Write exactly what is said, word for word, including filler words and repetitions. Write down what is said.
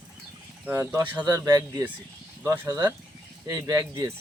দশ হাজার ব্যাগ দিয়েছি, দশ হাজার এই ব্যাগ দিয়েছি।